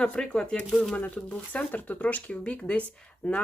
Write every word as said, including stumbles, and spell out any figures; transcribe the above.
Наприклад, якби в мене тут був центр, то трошки в бік десь на.